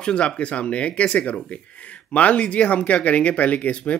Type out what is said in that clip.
Options आपके सामने हैं, कैसे करोगे? मान लीजिए हम क्या करेंगे पहले केस में,